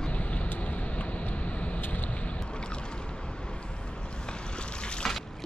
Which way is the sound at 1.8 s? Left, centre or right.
Left.